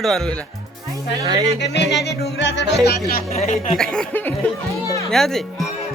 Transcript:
ચડવાનું એટલે ત્યાંથી.